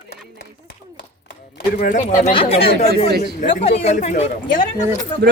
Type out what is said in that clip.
మీరు మేడం, ఆ రెండు టమోటాలు చేయండి. ఇంకో కాలీఫ్లవర్. ఎవరన్నా.